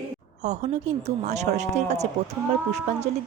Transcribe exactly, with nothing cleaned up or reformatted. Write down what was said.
অহনও কিন্তু মা সরস্বতীর কাছে প্রথমবার পুষ্পাঞ্জলি।